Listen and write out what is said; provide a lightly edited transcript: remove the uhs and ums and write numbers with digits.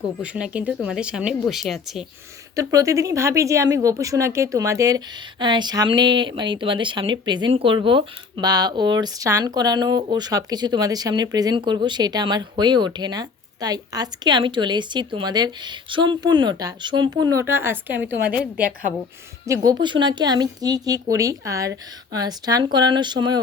গোপুসোনা কিন্তু তোমাদের সামনে বসে আছে। তো প্রতিদিনই ভাবি যে আমি গোপুসোনাকে তোমাদের সামনে, মানে তোমাদের সামনে প্রেজেন্ট করব বা ওর স্নান করানো, ওর সব কিছু তোমাদের সামনে প্রেজেন্ট করব, সেটা আমার হয়ে ওঠে না। তাই আজকে আমি চলে এসেছি তোমাদের সম্পূর্ণটা আজকে আমি তোমাদের দেখাবো যে গোপুসোনাকে আমি কি কি করি আর স্নান করানোর সময়।